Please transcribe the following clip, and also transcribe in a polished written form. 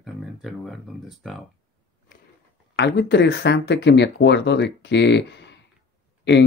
Exactamente el lugar donde estaba. Algo interesante que me acuerdo de que en